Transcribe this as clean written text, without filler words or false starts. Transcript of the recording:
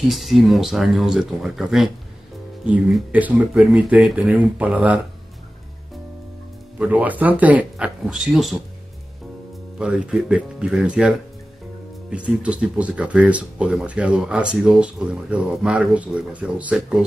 Muchísimos años de tomar café y eso me permite tener un paladar pues lo bastante acucioso para diferenciar distintos tipos de cafés, o demasiado ácidos, o demasiado amargos, o demasiado secos.